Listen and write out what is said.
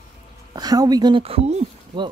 How are we going to cool? Well,